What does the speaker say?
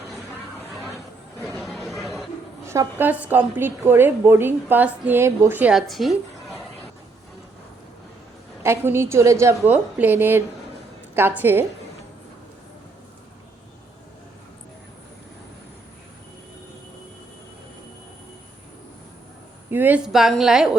সব কাজ কমপ্লিট করে বোর্ডিং পাস নিয়ে বসে আছি। এখনই চলে যাব প্লেনের কাছে। ইউএস বাংলায়।